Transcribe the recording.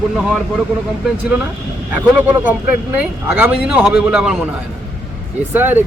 পূর্ণ হওয়ার পরেও কোনো কমপ্লেন ছিল না, এখনও কোনো কমপ্লেন নেই, আগামী দিনেও হবে বলে আমার মনে হয় না। এসআইআর।